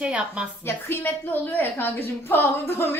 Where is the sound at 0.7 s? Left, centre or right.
Left.